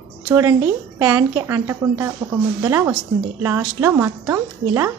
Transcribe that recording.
చూడండి, ప్యాన్కి అంటకుండా ఒక ముద్దలా వస్తుంది. లాస్ట్లో మొత్తం ఇలా.